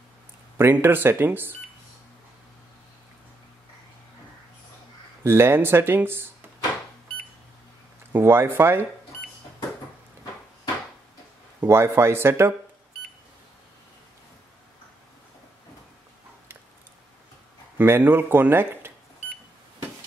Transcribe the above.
Printer settings, LAN settings, Wi-Fi, Wi-Fi setup, manual connect.